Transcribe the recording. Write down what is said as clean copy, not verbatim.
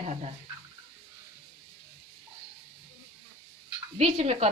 बीच में।